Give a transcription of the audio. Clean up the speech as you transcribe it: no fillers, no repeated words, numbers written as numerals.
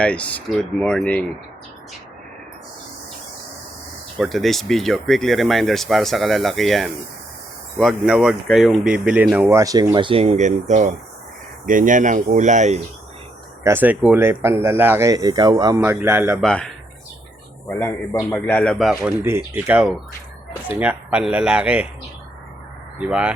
Guys, good morning. For today's video, quickly reminders para sa kalalakihan. Huwag na huwag kayong bibili ng washing machine ganito. Ganyan ang kulay. Kasi kulay panlalaki, ikaw ang maglalaba. Walang ibang maglalaba kundi ikaw. Kasi nga, panlalaki. Di ba?